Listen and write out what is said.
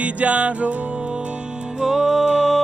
Jaro.